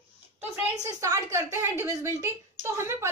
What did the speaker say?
तो friends start करते हैं डिविजिबिलिटी। तो हमें